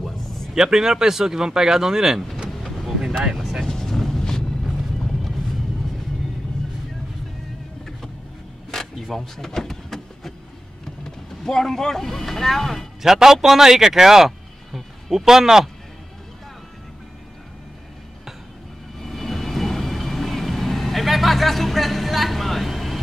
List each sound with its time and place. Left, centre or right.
0.6 s speech: centre
3.6 s vehicle: centre
4.2 s a sound: centre
4.6 s music: centre
8.7 s a sound: centre
11.1 s speech: centre
13.0 s speech: centre
18.9 s vehicle: centre